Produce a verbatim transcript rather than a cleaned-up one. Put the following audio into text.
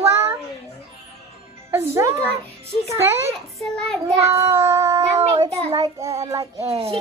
Wow. What's that? She got, she got Steak? Pet slime that Wow! It's that make the- like uh, like uh, She